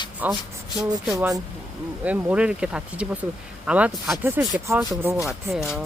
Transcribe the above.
너무 이렇게 왜 모래 이렇게 다 뒤집어 쓰고, 아마도 밭에서 이렇게 파와서 그런 것 같아요.